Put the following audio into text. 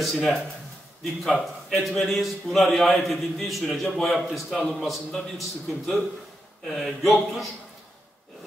Dikkat etmeliyiz. Buna riayet edildiği sürece boy abdesti alınmasında bir sıkıntı yoktur.